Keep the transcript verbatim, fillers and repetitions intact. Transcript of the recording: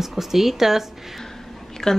Costillitas. Picando.